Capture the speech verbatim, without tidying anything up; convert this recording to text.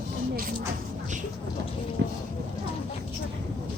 끝내준다.